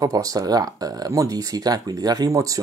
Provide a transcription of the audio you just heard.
Proposta la modifica e quindi la rimozione.